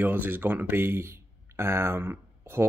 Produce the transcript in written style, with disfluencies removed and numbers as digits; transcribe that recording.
Is going to be